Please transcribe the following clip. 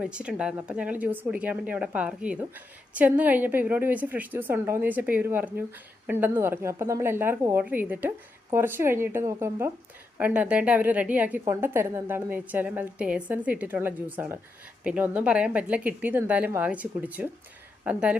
വെച്ചിട്ടുണ്ടായിരുന്നു. അപ്പോൾ ഞങ്ങൾ ജ്യൂസ് കുടിക്കാൻ വേണ്ടി അവിടെ പാർക്ക് ചെയ്തു. ചെന്ന് കഴിഞ്ഞപ്പോൾ ഇവരോട് ചോദിച്ചു ഫ്രഷ് ജ്യൂസ് ഉണ്ടോ എന്ന് ചോദിച്ചപ്പോൾ ഇവർ പറഞ്ഞു ഉണ്ടെന്ന് പറഞ്ഞു. അപ്പോൾ നമ്മളെല്ലാവർക്കും ഓർഡർ ചെയ്തിട്ട് കുറച്ച് കഴിഞ്ഞിട്ട് നോക്കുമ്പോൾ ഉണ്ട്, അതേണ്ട അവർ റെഡിയാക്കി കൊണ്ടുത്തരുന്ന എന്താണെന്ന് വെച്ചാൽ മറ്റേ എസൻസ് ഇട്ടിട്ടുള്ള ജ്യൂസാണ്. പിന്നെ ഒന്നും പറയാൻ പറ്റില്ല, കിട്ടിയത് എന്തായാലും വാങ്ങിച്ച് കുടിച്ചു. എന്തായാലും.